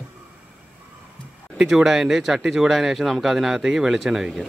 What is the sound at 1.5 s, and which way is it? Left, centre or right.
Speech, centre.